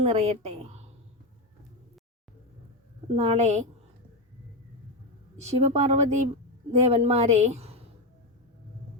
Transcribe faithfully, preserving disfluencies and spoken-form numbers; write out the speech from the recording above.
നിറയട്ടെ. നാളെ ശിവപാർവതി ദേവന്മാരെ.